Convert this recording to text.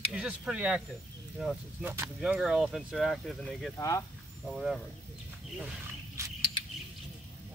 She's just pretty active. You know, it's not, the younger elephants are active and they get or whatever.